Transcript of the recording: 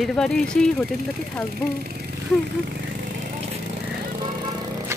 এবারে এসে এই হোটেলটাতে থাকবো।